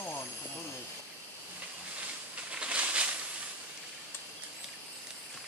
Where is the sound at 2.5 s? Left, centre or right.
Centre.